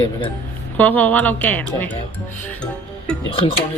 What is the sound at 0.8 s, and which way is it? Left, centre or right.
A woman's voice, centre.